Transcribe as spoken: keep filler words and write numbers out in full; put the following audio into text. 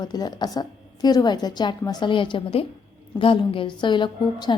असं फिरवायचा, चाट मसाला याच्यामध्ये घालून घ्यायचा, चवीला खूप छान.